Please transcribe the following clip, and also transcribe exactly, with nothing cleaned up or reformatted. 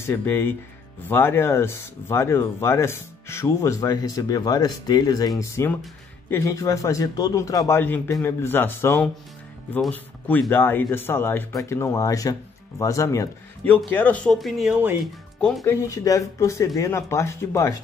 Receber aí várias, várias, várias chuvas, vai receber várias telhas aí em cima e a gente vai fazer todo um trabalho de impermeabilização e vamos cuidar aí dessa laje para que não haja vazamento. E eu quero a sua opinião aí, como que a gente deve proceder na parte de baixo?